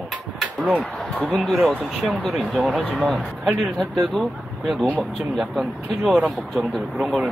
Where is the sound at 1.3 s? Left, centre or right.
Centre.